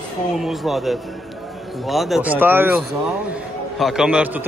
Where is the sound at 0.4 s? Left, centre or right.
Centre.